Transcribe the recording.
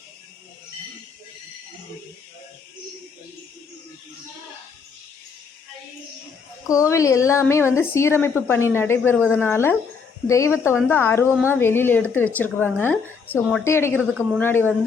கோவில் எல்லாமே வந்து சீரமைப்பு பணி நடைபெறுவதனால தெய்வத்தை வந்து அருவமாக வெளியில் எடுத்து வச்சுருக்குறாங்க. ஸோ மொட்டை அடிக்கிறதுக்கு முன்னாடி வந்து.